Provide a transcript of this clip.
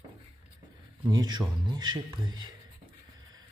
Нічого не шипить.